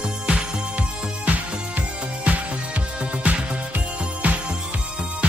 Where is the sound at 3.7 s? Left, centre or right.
Right.